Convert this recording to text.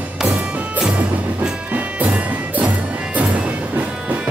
(no speech)